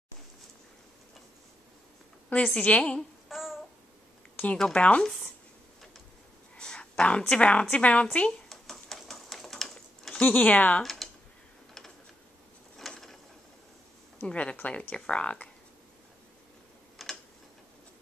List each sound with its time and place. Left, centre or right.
2.2 s speech: centre
3.3 s a sound: centre
4.6 s speech: centre
6.5 s a sound: centre
7.7 s speech: centre
8.5 s typewriter: centre
10.2 s speech: centre
10.8 s computer keyboard: centre
12.7 s mechanisms: centre
14.2 s speech: centre
17.0 s tick-tock: centre